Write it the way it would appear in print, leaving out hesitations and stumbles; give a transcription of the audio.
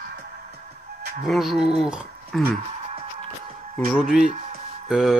Bonjour. Aujourd'hui,